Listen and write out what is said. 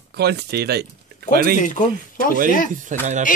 Quantity, like 20. Quantity is good price, yeah. 20, because it's like 99.